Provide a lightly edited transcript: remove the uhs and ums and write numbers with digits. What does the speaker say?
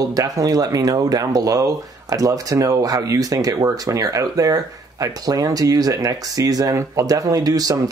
Definitely let me know down below. I'd love to know how you think it works when you're out there. I plan to use it next season. I'll definitely do some